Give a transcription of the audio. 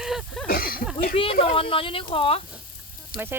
อุ้ยพี่นอนนอนอยู่ในคอ ไม่ใช่